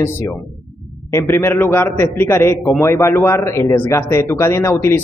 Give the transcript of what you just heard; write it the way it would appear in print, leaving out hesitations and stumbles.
En primer lugar, te explicaré cómo evaluar el desgaste de tu cadena utilizando